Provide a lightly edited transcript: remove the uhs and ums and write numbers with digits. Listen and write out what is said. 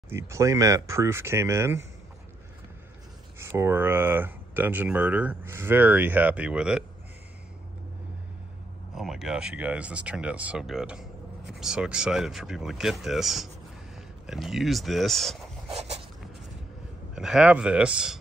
The playmat proof came in for Dungeon Murder. Very happy with it. Oh my gosh, you guys, this turned out so good. I'm so excited for people to get this and use this and have this.